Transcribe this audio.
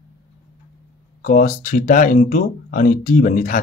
Cos theta into अनि T भन्ने थाहा।